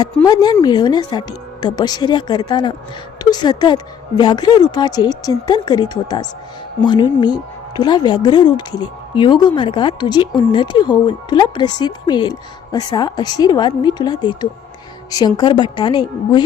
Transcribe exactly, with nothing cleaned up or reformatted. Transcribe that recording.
आत्मज्ञान मिळवण्यासाठी तपश्चर्या करताना तू सतत व्याघ्र रूपाचे चिंतन करीत होतास, म्हणून मी तुला व्याघ्र रूप दिले. योग मार्गात तुझी उन्नती होऊन तुला प्रसिद्धी मिळेल असा आशीर्वाद मी तुला देतो. शंकर भट्टाने गुहे.